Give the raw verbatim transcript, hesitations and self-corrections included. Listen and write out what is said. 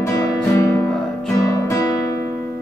پنج، سه، پنج، چهار.